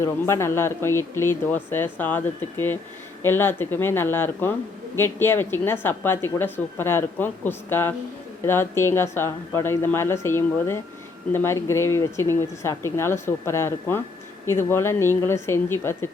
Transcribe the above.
ரொம்ப நல்லாயிருக்கும். இட்லி, தோசை, சாதத்துக்கு எல்லாத்துக்குமே நல்லாயிருக்கும். கெட்டியாக வச்சிங்கன்னா சப்பாத்தி கூட சூப்பராக இருக்கும். குஸ்கா, ஏதாவது தேங்காய் சாப்பாடு இந்த மாதிரிலாம் செய்யும்போது இந்த மாதிரி கிரேவி வச்சு நீங்கள் வச்சு சாப்பிட்டிங்கனாலும் சூப்பராக இருக்கும். இதுபோல் நீங்களும் செஞ்சு பார்த்து.